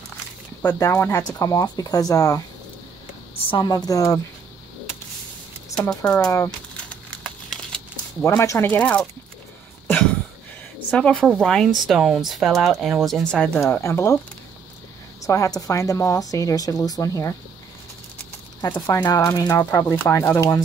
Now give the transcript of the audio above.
But that one had to come off because some of her, what am I trying to get out? Some of her rhinestones fell out and it was inside the envelope. So I had to find them all. See, there's a loose one here. I had to find out. I mean, I'll probably find other ones.